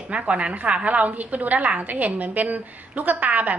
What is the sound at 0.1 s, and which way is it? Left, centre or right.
A woman's voice, right.